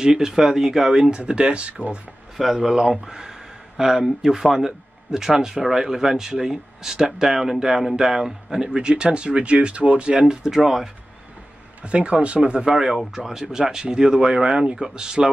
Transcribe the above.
As further you go into the disk or further along, you'll find that the transfer rate will eventually step down and down and down, and it tends to reduce towards the end of the drive. I think on some of the very old drives it was actually the other way around. You got the slower